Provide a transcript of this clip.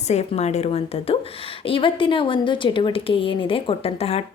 Save ಮಾಡಿರುವಂಥದ್ದು. ಇವತ್ತಿನ ಒಂದು ಚಟುವಟಿಕೆ ಏನಿದೆ, ಕೊಟ್ಟಂತಹ.